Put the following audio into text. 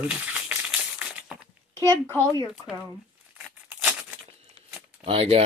Kid Collier Chrome. I got.